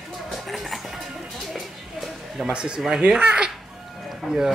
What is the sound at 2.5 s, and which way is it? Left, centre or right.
Speech, centre.